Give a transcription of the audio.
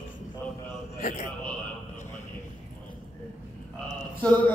So look.